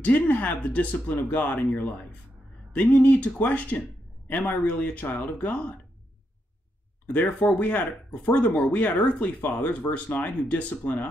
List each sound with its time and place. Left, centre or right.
0.0 s speech: left
7.1 s speech: centre